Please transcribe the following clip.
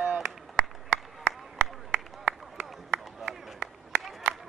Солдаты.